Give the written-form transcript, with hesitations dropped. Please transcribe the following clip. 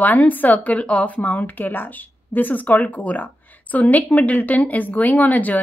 One circle of Mount Kailash. This is called Kora. So Nick Middleton is going on a journey.